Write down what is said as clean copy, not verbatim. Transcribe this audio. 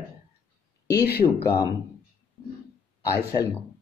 If you come, I shall.